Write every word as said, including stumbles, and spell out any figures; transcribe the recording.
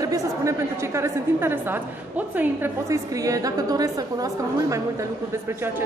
Trebuie să spunem pentru cei care sunt interesați, pot să intre, pot să-i scrie, dacă doresc să cunoască mult mai multe lucruri despre ceea ce